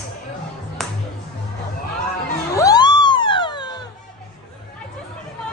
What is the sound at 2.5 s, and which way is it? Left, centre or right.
Music, centre.